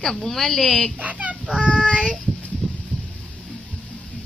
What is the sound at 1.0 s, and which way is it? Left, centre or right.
Speech, right.